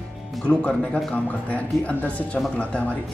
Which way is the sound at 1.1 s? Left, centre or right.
Left.